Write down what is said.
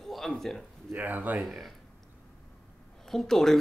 うわみたいな。やばいね。本当俺。